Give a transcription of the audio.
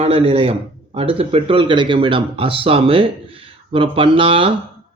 நிலையம். அடுத்து பெட்ரோல் கிடைக்கும் இடம் அஸ்ஸாமு. அப்புறம் பன்னா.